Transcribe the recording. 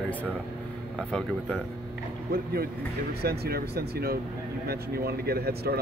So I felt good with that. What, ever since you mentioned you wanted to get a head start.